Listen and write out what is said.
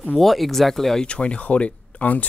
What exactly are you trying to hold it onto?